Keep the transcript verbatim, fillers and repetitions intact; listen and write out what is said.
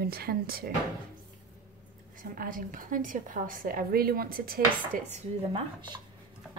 Intend to. So I'm adding plenty of parsley. I really want to taste it through the mash.